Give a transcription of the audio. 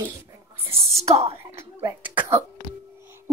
Demon with a scarlet red coat.